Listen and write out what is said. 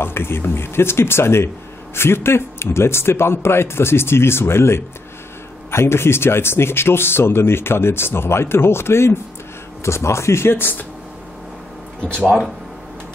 Gegeben wird. Jetzt gibt es eine vierte und letzte Bandbreite, das ist die visuelle. Eigentlich ist ja jetzt nicht Schluss, sondern ich kann jetzt noch weiter hochdrehen. Das mache ich jetzt. Und zwar